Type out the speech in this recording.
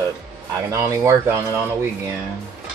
I can only work on it on the weekend.